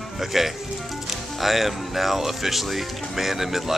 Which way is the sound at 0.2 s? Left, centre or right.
Centre.